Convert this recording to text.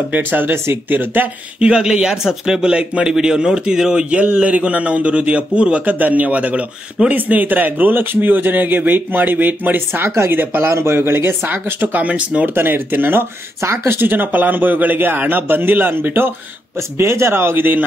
Updates ಆದ್ರೆ ಸಿಗ್ತಿರುತ್ತೆ. ಈಗಾಗಲೇ ಯಾರು ಸಬ್ಸ್ಕ್ರೈಬ್ ಲೈಕ್ ಮಾಡಿ ವಿಡಿಯೋ ನೋಡ್ತಿದ್ದೀರೋ ಎಲ್ಲರಿಗೂ ನನ್ನ ಒಂದು ಹೃದಯ ಪೂರ್ವಕ ಧನ್ಯವಾದಗಳು. ನೋಡಿ ಸ್ನೇಹಿತರೆ, ಗೃಹಲಕ್ಷ್ಮಿ ಯೋಜನೆಗೆ ವೆಯ್ಟ್ ಮಾಡಿ ವೆಯ್ಟ್ ಮಾಡಿ ಸಾಕಾಗಿದೆ ಫಲಾನುಭವಿಗಳಿಗೆ. ಸಾಕಷ್ಟು ಕಾಮೆಂಟ್ಸ್ ನೋಡ್ತಾನೆ ಇರ್ತೀನಿ ನಾನು. ಸಾಕಷ್ಟು ಜನ ಫಲಾನುಭವಿಗಳಿಗೆ ಹಣ ಬಂದಿಲ್ಲ ಅಂದ್ಬಿಟ್ಟು ಬೇಜಾರಾಗಿದೆ. ಇನ್ನು.